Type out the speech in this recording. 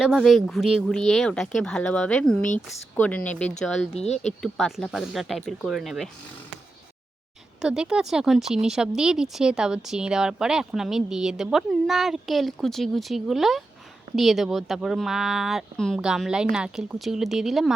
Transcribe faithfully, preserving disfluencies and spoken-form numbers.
ভালোভাবে ঘুরিয়ে ঘুরিয়ে ওটাকে ভালোভাবে মিক্স করে নেবে, জল দিয়ে একটু পাতলা পাতলা টাইপের করে নেবে। তো দেখতে পাচ্ছি এখন চিনি সব দিয়ে দিচ্ছে। তারপর চিনি দেওয়ার পরে এখন আমি দিয়ে দেবো নারকেল কুচি কুচিগুলো দিয়ে দেবো। তারপর মা গামলায় নারকেল কুচিগুলো দিয়ে দিলে মা।